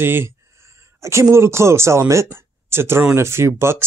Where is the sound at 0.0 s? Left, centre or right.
Right.